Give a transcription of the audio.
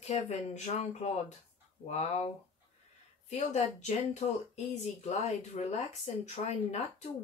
Kevin Jean-Claude. Wow. Feel that gentle, easy glide. Relax and try not to